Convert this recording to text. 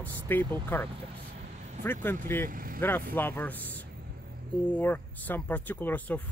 Stable characters. Frequently there are flowers or some particulars of